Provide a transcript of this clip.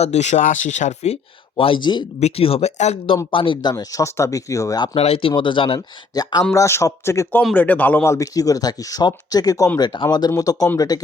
280 সার্ফি ওয়াইজি বিক্রি হবে একদম পানির দামে, সস্তা বিক্রি হবে। আপনারা ইতিমধ্যে জানেন যে আমরা সবথেকে কম রেটে ভালো মাল বিক্রি করে থাকি, সবথেকে কম রেট, আমাদের মতো কম রেটে।